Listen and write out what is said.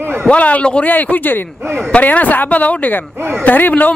Walaal dhuquryay ku jirin, baryana saxaabada u dhigan, tahriibna.